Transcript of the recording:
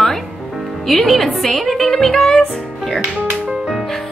You didn't even say anything to me, guys? Here.